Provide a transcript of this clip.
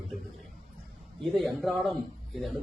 விட்டு விடுகிறேன். இதை அன்றாடம் இதை.